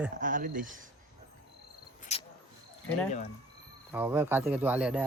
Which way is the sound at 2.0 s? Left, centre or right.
Centre.